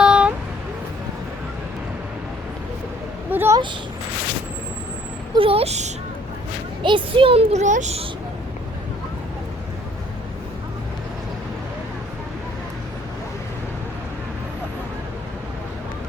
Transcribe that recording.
Broş. Broş. Esiyon broş.